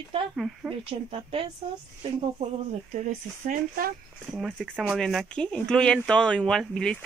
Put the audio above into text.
De 80 pesos. Tengo juegos de té de 60. Como este que estamos viendo aquí. Incluyen todo igual.